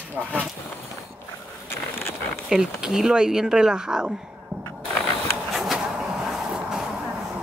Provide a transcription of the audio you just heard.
El kilo ahí bien relajado.